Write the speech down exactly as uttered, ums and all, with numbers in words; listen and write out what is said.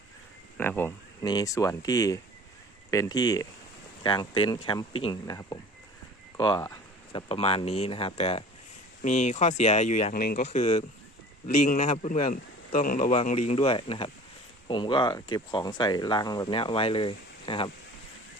นะครับผมนี่ส่วนที่ เป็นที่ กางเต็นท์แคมปิ้งนะครับผม ก็จะประมาณนี้นะครับ แต่ มีข้อเสียอยู่อย่างหนึ่งก็คือ ลิงนะครับเพื่อนๆต้องระวังลิงด้วยนะครับ ผมก็เก็บของใส่ลังแบบเนี้ยไว้เลยนะครับ